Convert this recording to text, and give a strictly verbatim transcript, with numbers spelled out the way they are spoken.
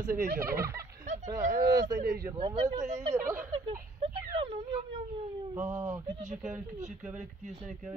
آه كتيش كبر كتيش كبر كتيش سنة كبر.